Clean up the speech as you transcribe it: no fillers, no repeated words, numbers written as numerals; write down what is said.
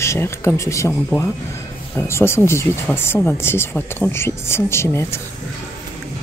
Cher, comme ceci en bois, 78 x 126 x 38 cm.